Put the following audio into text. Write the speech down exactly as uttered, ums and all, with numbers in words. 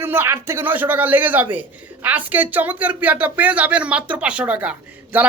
আট থেকে নয়শো টাকা লেগে যাবে। আজকে চমৎকার পেয়ারটা পেয়ে যাবেন মাত্র পাঁচশো টাকা। যারা।